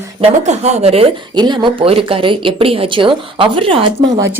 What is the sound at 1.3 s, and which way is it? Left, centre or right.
Speech, right.